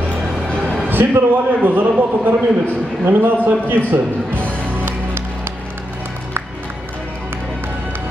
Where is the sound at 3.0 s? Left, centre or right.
Right.